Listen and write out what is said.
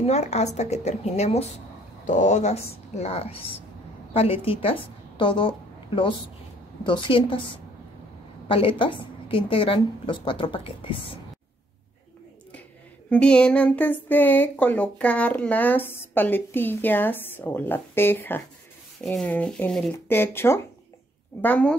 Hasta que terminemos todas las paletitas, todos los 200 paletas que integran los 4 paquetes. Bien, antes de colocar las paletillas o la teja en el techo, vamos